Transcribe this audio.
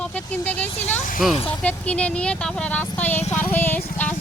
সফেদ কিনতে গেছিল, সফেদ কিনে নিয়ে তারপরে রাস্তায় এই পার হয়ে।